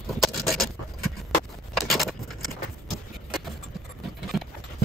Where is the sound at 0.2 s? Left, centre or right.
Centre.